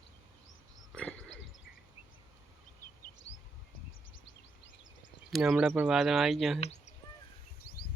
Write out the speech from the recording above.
હમણાં પણ વાદળ આવી ગયા છે.